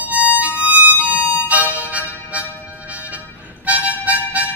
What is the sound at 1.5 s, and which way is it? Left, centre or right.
Music, right.